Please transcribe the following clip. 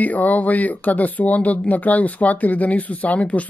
Kada su onda na kraju shvatili da nisu sami, pošto